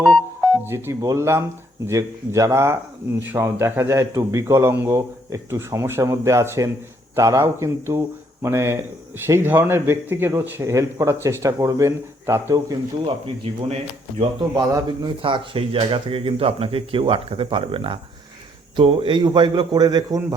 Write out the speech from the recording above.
যেটি বললাম যে যারা দেখা যায় একটু বিকলাঙ্গ, একটু সমস্যার মধ্যে আছেন, তারাও কিন্তু মানে সেই ধরনের ব্যক্তিকে রোজ হেল্প করার চেষ্টা করবেন। তাতেও কিন্তু আপনি জীবনে যত বাধা বিঘ্নই থাক, সেই জায়গা থেকে কিন্তু আপনাকে কেউ আটকাতে পারবে না। তো এই উপায়গুলো করে দেখুন।